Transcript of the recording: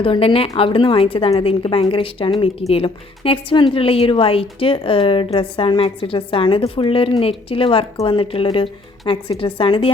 അതുകൊണ്ട് തന്നെ അവിടുന്ന് വാങ്ങിച്ചതാണ്. അത് എനിക്ക് ഭയങ്കര ഇഷ്ടമാണ് മെറ്റീരിയലും. നെക്സ്റ്റ് വന്നിട്ടുള്ള ഈ ഒരു വൈറ്റ് ഡ്രസ്സാണ്, മാക്സി ഡ്രസ്സാണ്. ഇത് ഫുള്ളൊരു നെറ്റിൽ വർക്ക് വന്നിട്ടുള്ളൊരു മാക്സി ഡ്രസ്സാണ്. ഇത്.